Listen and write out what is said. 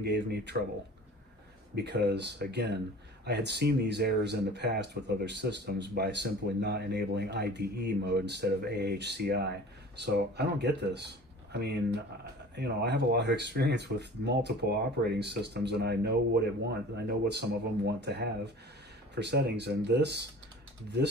Gave me trouble because, again, I had seen these errors in the past with other systems by simply not enabling IDE mode instead of AHCI. So I don't get this. I mean, you know, I have a lot of experience with multiple operating systems, and I know what it wants, and I know what some of them want to have for settings. And this